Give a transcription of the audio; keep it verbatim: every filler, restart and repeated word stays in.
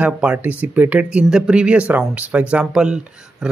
Have participated in the previous rounds. For example,